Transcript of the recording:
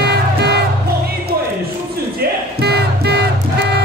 统一队苏智杰。